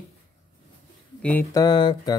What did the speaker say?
Kita.